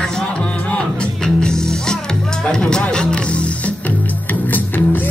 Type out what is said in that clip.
Vai que vai.